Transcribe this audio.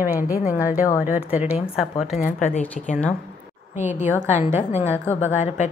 വേണ്ടി നിങ്ങളുടെ ഓരോരുത്തരുടെയും സപ്പോർട്ട് ഞാൻ പ്രതീക്ഷിക്കുന്നു. വീഡിയോ കണ്ട് നിങ്ങൾക്ക് ഉപകാരപ്പെട്ട.